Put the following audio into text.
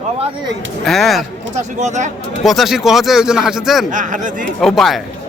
হ্যাঁ, 85 কহছে, ওই জন্য হাসেছেন। ও বায়।